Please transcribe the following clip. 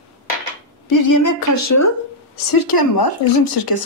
Bir yemek kaşığı sirkem var. Üzüm sirkesi.